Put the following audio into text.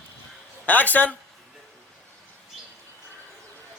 Action.